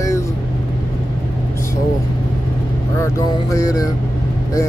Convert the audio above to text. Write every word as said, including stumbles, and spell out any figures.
So I gotta go ahead and, and